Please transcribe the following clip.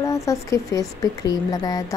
थोड़ा सा उसके फेस पे क्रीम लगाया था।